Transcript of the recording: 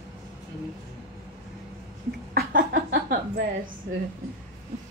बस।